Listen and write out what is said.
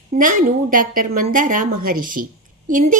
ನಾನು ಡಾಕ್ಟರ್ ಮಂದಾರ ಮಹರ್ಷಿ. ಇಂದೇ.